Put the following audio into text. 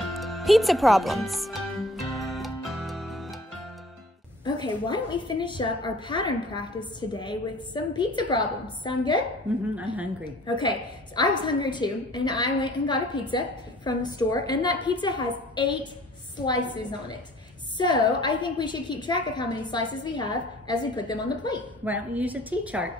Pizza problems. Okay, why don't we finish up our pattern practice today with some pizza problems? Sound good? Mm-hmm, I'm hungry. Okay, so I was hungry too, and I went and got a pizza from the store, and that pizza has 8 slices on it. So I think we should keep track of how many slices we have as we put them on the plate. Why don't we use a T-chart?